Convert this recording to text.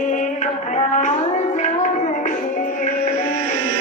बाळा जाग रे.